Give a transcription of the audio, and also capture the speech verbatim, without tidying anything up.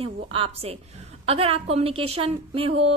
वो आपसे। अगर आप कम्युनिकेशन में हो।